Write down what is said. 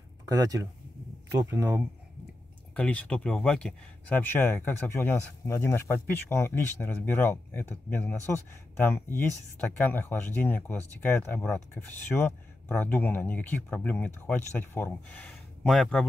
Показатель топливного количества топлива в баке. Сообщаю, как сообщил один наш подписчик, он лично разбирал этот бензонасос. Там есть стакан охлаждения, куда стекает обратка. Все продумано, никаких проблем нет, хватит читать форму. Моя проблема.